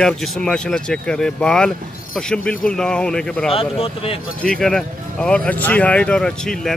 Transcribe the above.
आप जिस्म माशाल्लाह चेक कर रहे हैं, बाल पशम बिल्कुल ना होने के बराबर है, ठीक है ना, और अच्छी हाइट और अच्छी लेंथ।